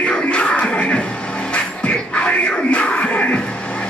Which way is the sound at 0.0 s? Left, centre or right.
Left.